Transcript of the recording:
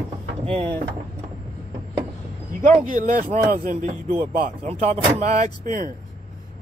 And you're gonna get less runs than you do a box. I'm talking from my experience.